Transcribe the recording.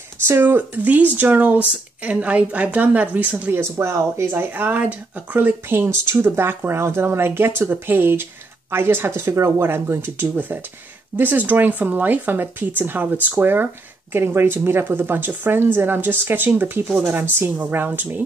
So these journals, and I've done that recently as well, is I add acrylic paints to the background, and when I get to the page, I just have to figure out what I'm going to do with it. This is Drawing from Life. I'm at Pete's in Harvard Square, getting ready to meet up with a bunch of friends, and I'm just sketching the people that I'm seeing around me.